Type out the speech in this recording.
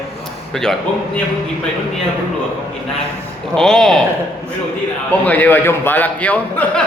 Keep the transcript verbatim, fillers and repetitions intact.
สุดยอด ผมเนี่ยเพิ่งกินไปรุ่นเนี่ยเพิ่งรู้ว่าเขากินได้ โอ้ ไม่รู้ที่เรา ผมก็จะว่าชมปลาลักเกี้ยว